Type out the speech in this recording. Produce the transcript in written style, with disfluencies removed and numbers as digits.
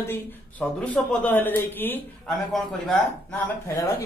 ସଦୃଶ ପଦ ହେଲେ ଯାଇକି ଆମେ କଣ କରିବା ନା ଆମେ ଫେଡ଼ାଣ।